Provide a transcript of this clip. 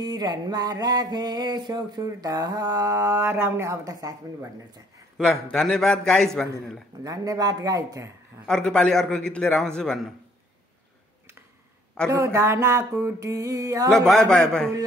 सिरनमा राखे शोक सुर्त हराउने। अब त सास पनि भन्नु छ। ल धन्यवाद गाइस भनिदिनु ल। धन्यवाद गाइस। अर्को पालि अर्को गीत लिएर आउँछु भन्नु। अर्को धाना कुटी। ल भयो भयो भयो।